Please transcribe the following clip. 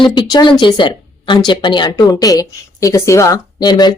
పిచ్చోళ్ళని చేశారు అని చెప్పని అంటూ ఉంటే ఇక శివ నేను.